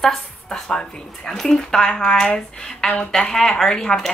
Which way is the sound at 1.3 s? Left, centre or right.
Centre.